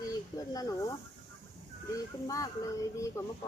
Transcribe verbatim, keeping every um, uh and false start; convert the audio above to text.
ดีขึ้นนะหนู ดีขึ้นมากเลยดีกว่าเมื่อก่อน